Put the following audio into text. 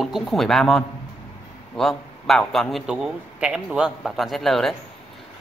Cũng 0,3 mol, đúng không? Bảo toàn nguyên tố kẽm, đúng không? Bảo toàn ZL đấy.